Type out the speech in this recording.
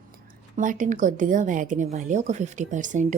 వాటిని కొద్దిగా వేగనివ్వాలి. ఒక 50%